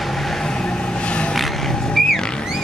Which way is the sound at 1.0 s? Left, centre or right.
Left.